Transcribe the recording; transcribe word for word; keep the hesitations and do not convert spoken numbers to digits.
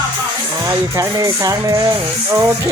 อ่าอีกครั้งหนึ่งอีกครั้งหนึ่งโอเค